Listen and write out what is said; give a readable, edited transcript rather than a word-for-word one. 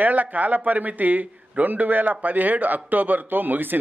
ఏళ్ల కాల పరిమితి 2017 అక్టోబర్తో ముగిసింది.